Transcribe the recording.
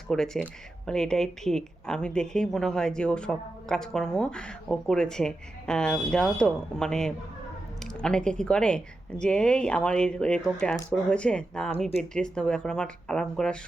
করেছে। বলে এটাই ঠিক, আমি দেখেই মনে হয় যে ও সব কাজকর্ম ও করেছে। জানো তো, মানে অনেকে কী করে যে এই আমার এরকম ট্রান্সফার হয়েছে না, আমি বেড রেস্ট নেবো, এখন আমার আরাম করার।